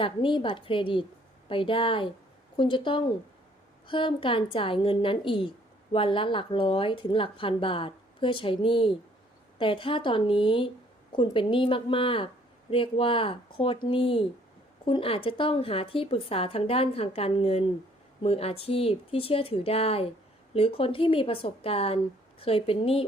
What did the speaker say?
จากหนี้บัตรเครดิตไปได้ คุณจะต้อง เพิ่มการจ่ายเงินนั้นอีกวันละหลักร้อยถึงหลักพันบาทเพื่อใช้หนี้ แต่ถ้าตอนนี้คุณเป็นหนี้มากๆ เรียกว่าโคตรหนี้ คุณอาจจะต้องหาที่ปรึกษาทางด้านทางการเงิน มืออาชีพที่เชื่อถือได้ หรือคนที่มีประสบการณ์เคยเป็นหนี้